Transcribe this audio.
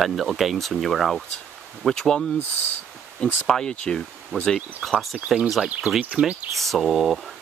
Little games when you were out. Which ones inspired you? Was it classic things like Greek myths or?